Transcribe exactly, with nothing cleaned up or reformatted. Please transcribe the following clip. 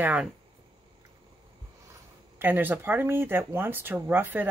Down. And there's a part of me that wants to rough it.